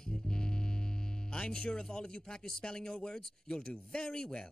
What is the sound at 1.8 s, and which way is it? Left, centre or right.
Speech, left.